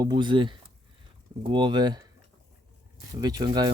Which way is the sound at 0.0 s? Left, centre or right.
Centre.